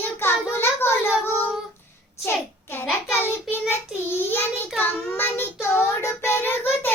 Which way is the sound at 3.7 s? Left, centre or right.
Left.